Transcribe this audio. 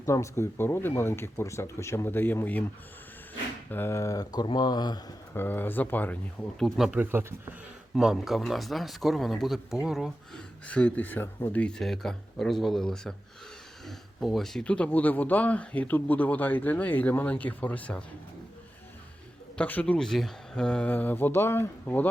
В'єтнамської породи маленьких поросят, хоча ми даємо їм корма запарені. Отут, наприклад, мамка в нас, да? Скоро вона буде пороситися. О, дивіться, яка розвалилася. Ось, і тут буде вода, і тут буде вода і для неї, і для маленьких поросят. Так що, друзі, вода.